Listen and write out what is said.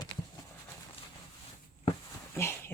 네.